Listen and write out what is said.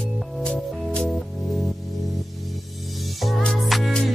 (no speech)